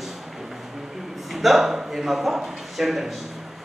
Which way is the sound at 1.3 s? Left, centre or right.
Centre.